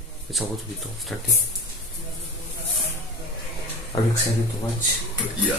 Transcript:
It's about to be 12:30. Are you excited to watch? Yeah.